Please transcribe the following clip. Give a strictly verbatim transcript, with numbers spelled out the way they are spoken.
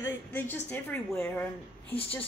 They, they're just everywhere, and he's just